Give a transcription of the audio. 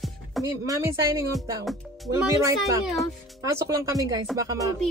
Mommy signing off daw. We'll be right back. Off. Pasok lang kami, guys. Baka